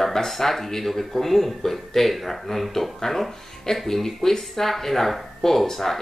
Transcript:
Abbassati vedo che comunque terra non toccano e quindi questa è la posa.